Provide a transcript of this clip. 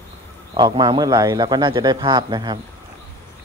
ออกมาเมื่อไหร่เราก็น่าจะได้ภาพนะครับ